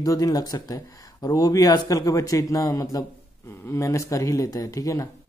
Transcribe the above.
2 दिन लग सकता है, और वो भी आजकल के बच्चे इतना मतलब मैनेज कर ही लेते हैं, ठीक है ना।